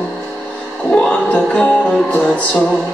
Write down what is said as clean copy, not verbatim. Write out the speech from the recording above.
Quanto è caro il prezzo.